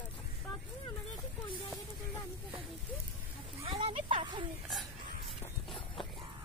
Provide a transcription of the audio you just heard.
প্রথমে আমাদেরকে কোন জায়গাটা করবো আমি সেটা দেখি, আর আমি পাথর নিচ্ছি।